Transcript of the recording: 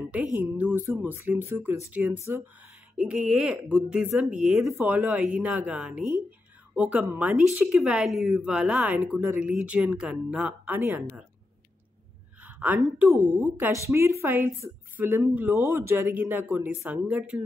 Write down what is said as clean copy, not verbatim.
అంటే Hindus, Muslims, Christians, ఇంక ఏ Buddhism ఏది ఫాలో అయినా కానీ ఒక మనిషికి వాల్యూ ఇవ్వాలా ఆయనకున్న రిలీజియన్ కన్నా అని అన్నారు. అంటూ కాశ్మీర్ ఫైల్స్ ఫిలింలో జరిగిన కొన్ని సంఘటనలు.